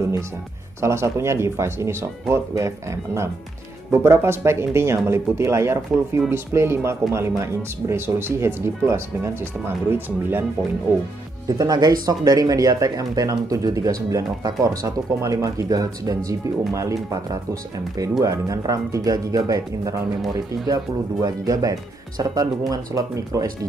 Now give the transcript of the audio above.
Indonesia. Salah satunya device ini sob, Hotwav M6. Beberapa spek intinya meliputi layar full view display 5,5 inch beresolusi HD+ dengan sistem Android 9.0. Ditenagai SoC dari MediaTek MT6739 octa-core 1,5 GHz dan GPU Mali 400 MP2 dengan RAM 3 GB, internal memori 32 GB, serta dukungan slot micro SD.